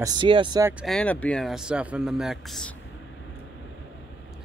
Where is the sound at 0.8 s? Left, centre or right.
Centre.